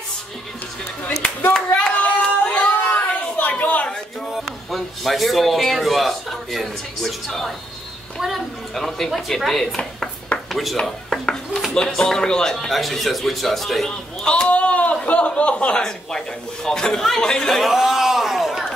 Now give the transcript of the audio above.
The red is Oh my gosh! My soul grew up in Wichita. I don't think it did. Wichita. Look, ball never go live. Actually, it says Wichita State. Oh, come on! White guy move. Oh!